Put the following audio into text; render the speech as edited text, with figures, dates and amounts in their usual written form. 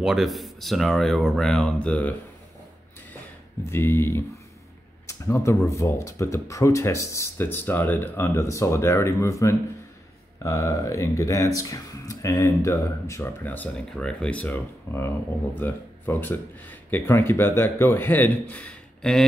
What if scenario around the not the revolt, but the protests that started under the Solidarity movement in Gdansk. And I'm sure I pronounced that incorrectly, so all of the folks that get cranky about that, go ahead.